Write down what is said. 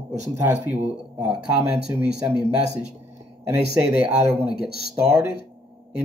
Or sometimes people comment to me, send me a message, and they say they either want to get started in